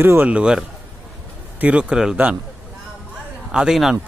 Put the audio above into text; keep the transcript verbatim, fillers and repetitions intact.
திருவள்ளுவர் திருக்குறள் தான். அதை நான்.